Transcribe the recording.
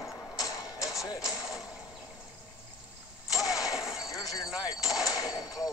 That's it. Use your knife. Get in close.